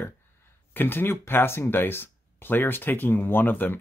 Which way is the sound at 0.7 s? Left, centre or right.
Left.